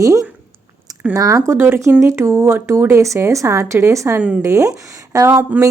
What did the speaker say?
నాకు దొరికింది 2 డేసే, సాటర్డే, సండే.